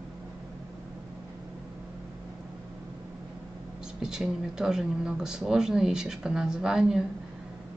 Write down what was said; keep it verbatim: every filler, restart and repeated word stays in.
С печеньями тоже немного сложно, ищешь по названию.